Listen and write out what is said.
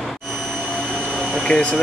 Okay, so.